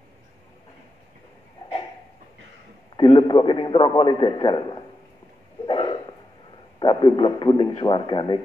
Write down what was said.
Dilebokke ning nerakane Dajjal, Pak. Tapi mlebu ning swargane.